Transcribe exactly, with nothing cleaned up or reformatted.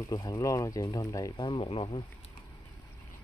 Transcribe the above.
Tụi hàng lo nó chỉ đòn đẩy phát mộng nó.